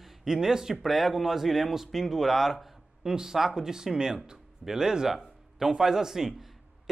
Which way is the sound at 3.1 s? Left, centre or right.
Centre.